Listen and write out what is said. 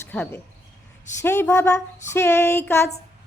খাবে। সেই ভাবা সেই কাজ।